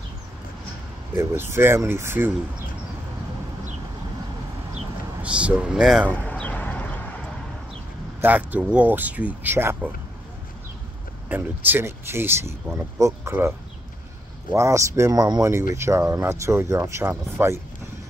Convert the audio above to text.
It was Family Feud. So now, Dr. Wall Street Trapper and Lieutenant Casey on a book club. Why I spend my money with y'all, and I told y'all I'm trying to fight.